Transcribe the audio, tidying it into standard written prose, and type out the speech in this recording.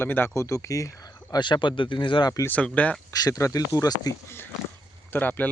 मी दाखवतो की अशा पद्धतीने जर आपली सगळ्या क्षेत्रातील तूर असती तर आपल्याला.